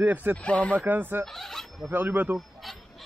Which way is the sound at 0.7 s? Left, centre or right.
Right.